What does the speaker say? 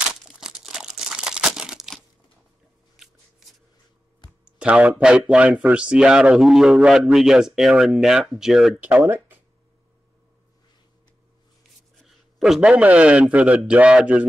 Talent Pipeline for Seattle, Julio Rodriguez, Aaron Knapp, Jarred Kelenic. First Bowman for the Dodgers,